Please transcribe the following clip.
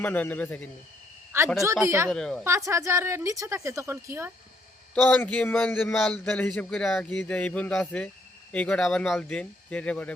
মানে হয় না বেচা কিনি। হঠাৎ আর যদি 5,000 হয়। 5,000-এর নিচে থাকে তখন কি হয়? তখন কি মানে যে মাল তাহলে হিসেব করে কি যে এই পর্যন্ত আছে, এই কটা আবার মাল দিন, যেটা কটা।